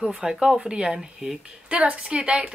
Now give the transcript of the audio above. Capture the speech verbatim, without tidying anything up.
På fra i går, fordi jeg er en hæk. Det, der skal ske i dag,